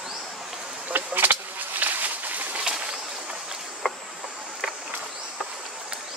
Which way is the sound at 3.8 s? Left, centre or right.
Left.